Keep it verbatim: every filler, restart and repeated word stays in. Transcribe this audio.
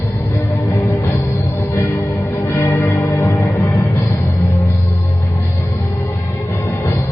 (no speech)